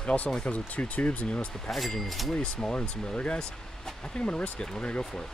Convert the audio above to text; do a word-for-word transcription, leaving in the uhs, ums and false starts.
It also only comes with two tubes, and you notice the packaging is way smaller than some of the other guys. I think I'm gonna risk it, and we're gonna go for it.